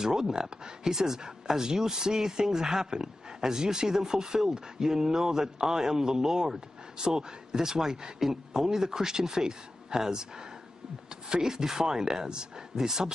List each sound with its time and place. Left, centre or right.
0.0 s speech: right